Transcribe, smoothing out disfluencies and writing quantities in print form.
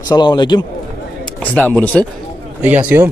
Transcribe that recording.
Assalomu alaykum. Sizdan bunisi? Egasi yo'qmi?